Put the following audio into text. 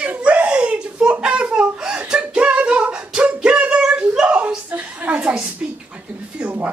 Reigned forever, together, together at last. As I speak, I can feel my